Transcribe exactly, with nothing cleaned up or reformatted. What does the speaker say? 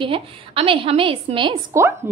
है। हमें हमें इसमें इसको।